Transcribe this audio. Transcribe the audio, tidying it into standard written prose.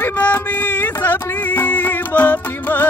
Plimbă, miță, plimbă, plimbă.